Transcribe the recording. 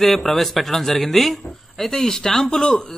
ప్రవేశపెట్టడం జరిగింది. అయితే ఈ స్టాంపులు